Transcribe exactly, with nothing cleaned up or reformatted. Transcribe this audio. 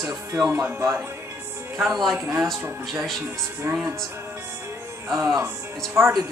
Feel my body. Kind of like an astral projection experience. Um, it's hard to